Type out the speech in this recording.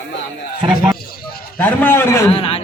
சிறப்பான தர்மா அவர்கள்.